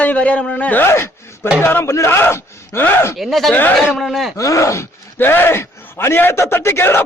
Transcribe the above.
சாமி பரிகாரம் பண்ணணும்? டேய், பரிகாரம் பண்ணுடா. என்ன சாமி பரிகாரம் பண்ணணும்? டேய், அநியாயத்தை தட்டி கேளுடா.